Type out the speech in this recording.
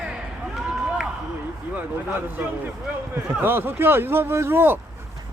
이말 넣어줘야 된다고. 야, 석희야, 인사 한번 해줘.